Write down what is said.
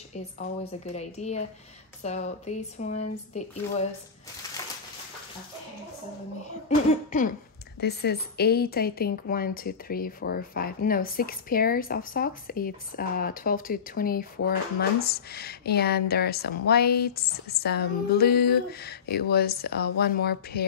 Is always a good idea. So these ones, it was, okay, so let me, this is 8, I think, 1, 2, 3, 4, 5, no, 6 pairs of socks. It's 12 to 24 months, and there are some whites, some blue. It was one more pair.